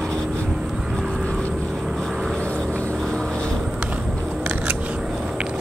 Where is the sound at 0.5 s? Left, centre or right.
Centre.